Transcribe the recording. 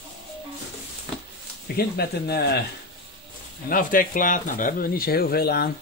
Het begint met een afdekplaat. Nou, daar hebben we niet zo heel veel aan.